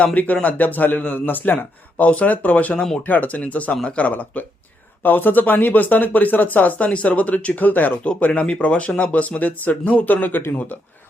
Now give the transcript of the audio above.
डांबरीकरण अद्याप झालेलं नसल्यानं पावसाळ्यात प्रवाशांना मोठ्या अडचणींचा सामना करावा लागतोय. पावसाचं पाणी बसस्थानक परिसरात साचतं आणि सर्वत्र चिखल तयार होतो. परिणामी प्रवाशांना बसमध्ये चढणं उतरणं कठीण होतं.